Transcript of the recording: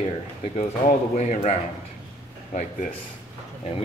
That goes all the way around like this. And